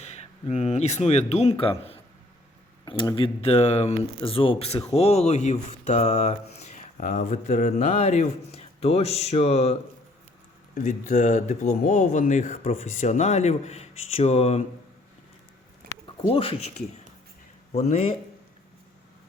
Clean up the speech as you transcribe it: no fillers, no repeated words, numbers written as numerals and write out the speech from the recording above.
Існує думка від зоопсихологів та ветеринарів, тощо від дипломованих професіоналів, що кошечки, вони.